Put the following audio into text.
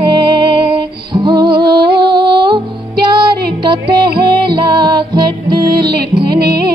हो प्यार का पहला खत लिखने।